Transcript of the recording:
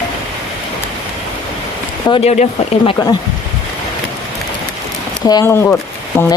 เออ เดี๋ยว เดี๋ยว เฮ็ดใหม่ก่อนนะ แทงลงโลด หม่องใด